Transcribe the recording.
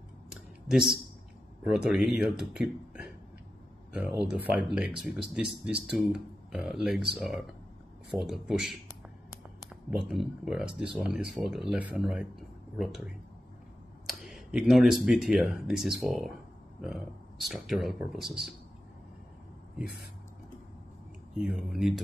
This rotary, you have to keep all the five legs, because these two legs are for the push button, whereas this one is for the left and right rotary. Ignore this bit here. This is for structural purposes. If you need to